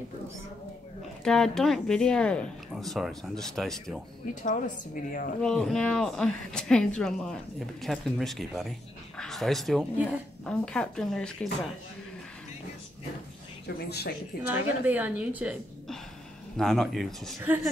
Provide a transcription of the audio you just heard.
Dad, don't video. Oh, sorry, son. Just stay still. You told us to video it. Well, now I changed my mind. Yeah, but Captain Risky, buddy. Stay still. Yeah, I'm Captain Risky, bro. Do you want me to take a picture? Am I going to be on YouTube? No, not you. Just.